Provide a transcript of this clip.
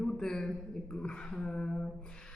Люди.